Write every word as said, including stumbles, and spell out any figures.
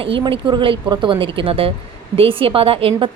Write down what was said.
ഈ മണിക്കൂറുകളിൽ പുറത്തു വന്നിരിക്കുന്നത്. ദേശീയപാത എൺപത്തി.